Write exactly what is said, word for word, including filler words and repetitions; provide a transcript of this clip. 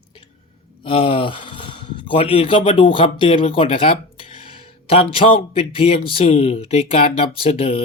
เอ่อ ก่อนอื่นก็มาดูคำเตือนกันก่อนนะครับ ทางช่องเป็นเพียงสื่อในการนำเสนอ